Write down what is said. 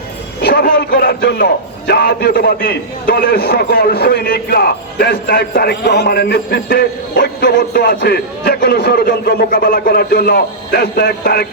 সফল করার জন্য জাতীয়তাবাদী দলের সকল সৈনিকরা দেশনায়ক তারেক রহমানের নেতৃত্বে ঐক্যবদ্ধ আছে। যে কোনো ষড়যন্ত্র মোকাবেলা করার জন্য দেশনায়ক তারেক।